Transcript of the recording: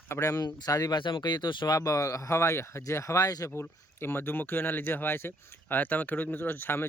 આપણે એમ સાદી ભાષામાં કહીએ તો સ્વાબ હવાય, જે હવાય છે ફૂલ, એ મધુમક્ખીઓના લીધે હવાય છે. હવે તમે ખેડૂત મિત્રો સામે.